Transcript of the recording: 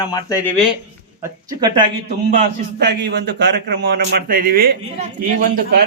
ಮಾಡ್ತಾ ಇದ್ದೀವಿ. ಅಚ್ಚುಕಟ್ಟಾಗಿ, ತುಂಬಾ ಶಿಸ್ತಾಗಿ ಈ ಒಂದು ಕಾರ್ಯಕ್ರಮವನ್ನು ಮಾಡ್ತಾ ಇದ್ದೀವಿ. ಈ ಒಂದು ಕಾರ್ಯ.